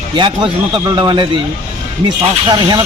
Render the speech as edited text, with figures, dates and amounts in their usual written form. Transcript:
ఏకవచనంతో పిలవడం అనేది మీ సంస్కారహీనత.